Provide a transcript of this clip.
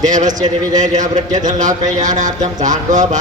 దేవస్య దివిదేజ వృద్ధ్యధం లోకళ్యాణార్థం సాంగో.